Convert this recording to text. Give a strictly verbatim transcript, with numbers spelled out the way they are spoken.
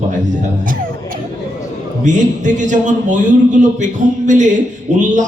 পায় যারা। মেঘ দেখে যেমন ময়ূরগুলো পেখম মেলে উল্লাস।